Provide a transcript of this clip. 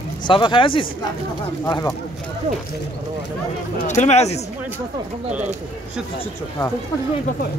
صافي أخي عزيز، مرحبا. تكلم عزيز. شد شد شد.